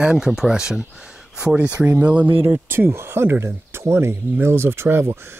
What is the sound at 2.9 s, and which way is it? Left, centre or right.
Speech, right.